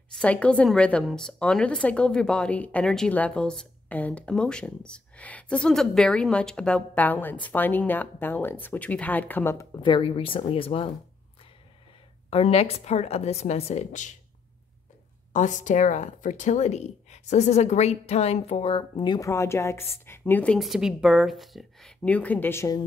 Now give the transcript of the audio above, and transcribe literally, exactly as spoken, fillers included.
Cycles and rhythms. Honor the cycle of your body, energy levels, and emotions. This one's very much about balance, finding that balance, which we've had come up very recently as well. Our next part of this message, Ostara, fertility. So this is a great time for new projects, new things to be birthed, new conditions.